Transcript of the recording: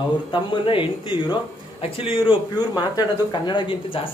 ಅವ್ರ ತಮ್ಮನ ಹೆಂಡ್ತಿ ಇವರು. ಆಕ್ಚುಲಿ ಇವರು ಪ್ಯೂರ್ ಮಾತಾಡೋದು ಕನ್ನಡಗಿಂತ ಜಾಸ್ತಿ.